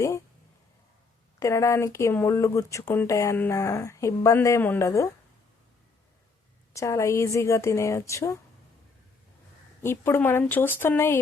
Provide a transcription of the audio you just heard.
తినడానికి ముళ్ళు గుచ్చుకుంటాయి అన్న ఇబ్బంది ఏమి ఉండదు, చాలా ఈజీగా తినేయచ్చు. ఇప్పుడు మనం చూస్తున్న ఈ